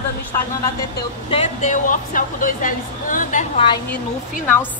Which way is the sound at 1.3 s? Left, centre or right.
Left.